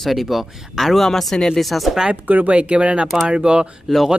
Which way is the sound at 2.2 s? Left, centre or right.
Right.